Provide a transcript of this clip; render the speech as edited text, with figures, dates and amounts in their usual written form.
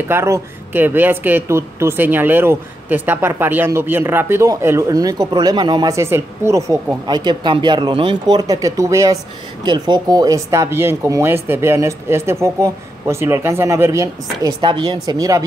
Carro que veas que tu señalero te está parpadeando bien rápido, el único problema nomás es el puro foco, hay que cambiarlo. No importa que tú veas que el foco está bien como este, vean este foco, pues si lo alcanzan a ver bien, está bien, se mira bien.